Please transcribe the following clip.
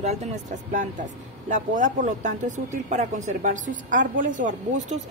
De nuestras plantas. La poda, por lo tanto, es útil para conservar sus árboles o arbustos.